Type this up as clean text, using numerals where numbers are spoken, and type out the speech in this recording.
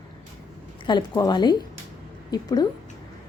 కలుపుకోవాలి. ఇప్పుడు.